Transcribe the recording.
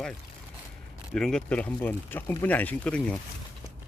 이런 것들을 한번 조금뿐이 안 심거든요.